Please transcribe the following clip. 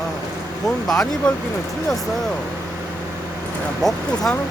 돈 많이 벌기는 틀렸어요. 그냥 먹고 사는.